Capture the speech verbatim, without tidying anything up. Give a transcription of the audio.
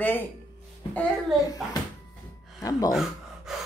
Vem. Eita. Tá bom.